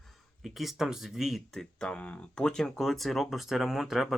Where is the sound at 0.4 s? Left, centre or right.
Centre.